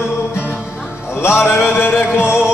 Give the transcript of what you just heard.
La revedere.